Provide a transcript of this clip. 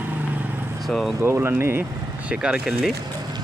So గోవులన్నీ షికారుకి వెళ్ళి.